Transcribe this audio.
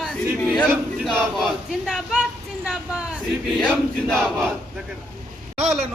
CPM జిందాబాద్. జిందాబాద్, జిందాబాద్. CPM జిందాబాద్.